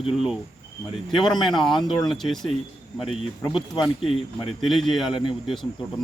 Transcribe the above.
రోజుల్లో మరి తీవ్రమైన ఆందోళన చేసి మరి ఈ ప్రభుత్వానికి మరి తెలియజేయాలనే ఉద్దేశంతో.